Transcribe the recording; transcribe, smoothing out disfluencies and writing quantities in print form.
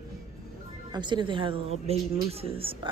I'm seeing if they have the little baby mooses, but